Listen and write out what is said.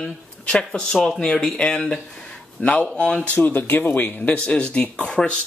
Check for salt near the end. Now on to the giveaway. This is the